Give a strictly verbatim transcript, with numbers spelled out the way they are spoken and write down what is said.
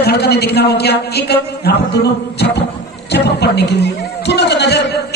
धड़कने दिखना हुआ क्या एक यहाँ पर दोनों झपक झपक पड़ने के लिए दोनों का नजर।